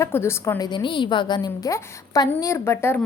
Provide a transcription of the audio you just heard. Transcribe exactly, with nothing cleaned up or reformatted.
ಕುದಿಸ್ಕೊಂಡಿದ್ದೀನಿ. ಇವಾಗ ನಿಮಗೆ ಪನ್ನೀರ್ ಬಟರ್.